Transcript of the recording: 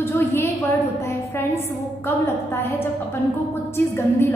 जो ये वर्ड होता है फ्रेंड्स, वो कब लगता है? जब अपन को कुछ चीज़ गंदी।